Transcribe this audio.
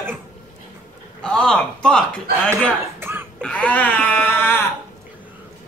Oh, fuck! I got. Ah!